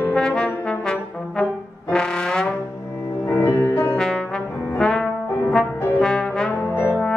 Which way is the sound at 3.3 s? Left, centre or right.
Left.